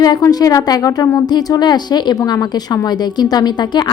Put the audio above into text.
এখন সে রাত 11টার মধ্যেই চলে আসে এবং আমাকে সময় দেয়, কিন্তু আমি তাকে